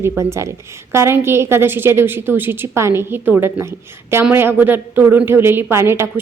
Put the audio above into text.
पण चालेल, कारण की एकादशीच्या दिवशी तुळशीची पाने ही तोडत नाही, त्यामुळे अगोदर तोडून ठेवलेली पाने टाकू.